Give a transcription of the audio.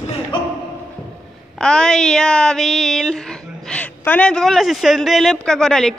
Ai jaa, Viil. Pane kollasesse, tee lõpp ka korralik.